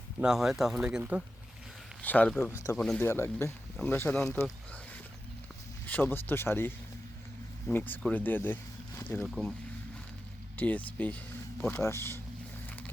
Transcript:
না হয় তাহলে কিন্তু সার ব্যবস্থাপনা দেওয়া লাগবে। আমরা সাধারণত সমস্ত সারই মিক্স করে দিয়ে দেই, যেরকম টিএসপি, পটাশ।